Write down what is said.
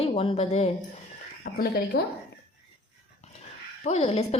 9 அப்படின்னு கிடைக்கும். இப்போ இது லெஸ்.